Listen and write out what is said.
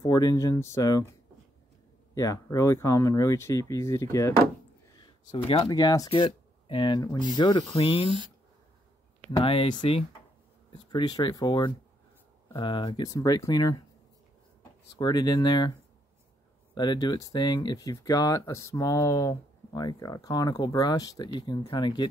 Ford engines. So yeah, really common, really cheap, easy to get. So we got the gasket, and when you go to clean an IAC, it's pretty straightforward. Get some brake cleaner, squirt it in there, let it do its thing. If you've got a small, like a conical brush that you can kind of get